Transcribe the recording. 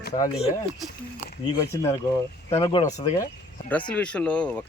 సహజంగా నీకు వచ్చింది అనుకో, తనకు కూడా వస్తుందిగా. డ్రెస్సుల విషయంలో ఒక